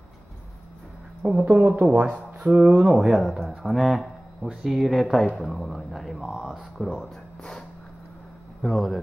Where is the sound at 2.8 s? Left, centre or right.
Centre.